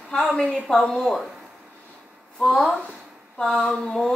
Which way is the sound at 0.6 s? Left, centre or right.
Centre.